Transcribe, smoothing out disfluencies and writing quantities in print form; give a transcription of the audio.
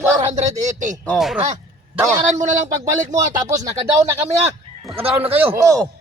480. Oh. Ha? Bayaran mo na lang pagbalik mo ha, tapos nakadown na kami ha. Makadaon na kayo. Oo.